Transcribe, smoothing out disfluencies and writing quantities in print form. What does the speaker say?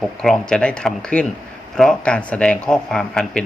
ปกครองจะได้ทำขึ้น เพราะการแสดงข้อความอันเป็น